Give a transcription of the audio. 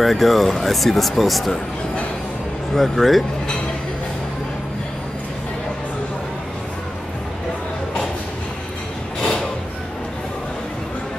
I go, I see this poster. Isn't that great?